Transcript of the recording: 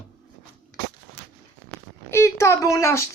I to był nasz